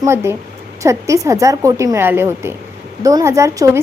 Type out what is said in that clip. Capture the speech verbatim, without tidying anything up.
मध्ये छत्तीस हजार कोटी मिळाले होते. दोन हजार चोवीस.